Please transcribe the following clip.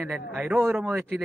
En el aeródromo de Chile.